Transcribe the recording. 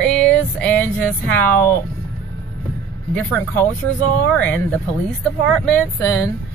Is and just how different cultures are and the police departments and